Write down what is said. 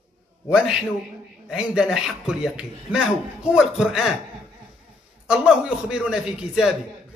ونحن عندنا حق اليقين. ما هو؟ هو القرآن. الله يخبرنا في كتابه.